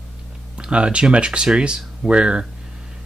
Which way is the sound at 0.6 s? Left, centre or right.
Right.